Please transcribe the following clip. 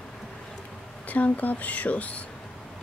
Golf shoes.